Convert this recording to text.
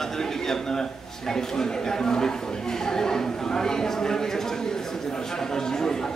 আপনাদেরকে কি আপনারা কারেকশন অ্যাকোমোডেট করেন? চেষ্টা করতেছি যেন সবাই মিলে।